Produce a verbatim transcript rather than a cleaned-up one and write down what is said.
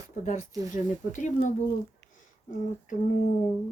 Господарстві вже не потрібно було. Тому.